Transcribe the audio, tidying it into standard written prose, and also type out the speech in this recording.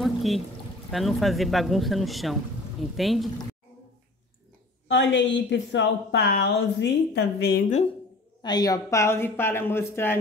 Aqui, pra não fazer bagunça no chão, entende? Olha aí, pessoal, pause, tá vendo? Aí, ó, pause para mostrar.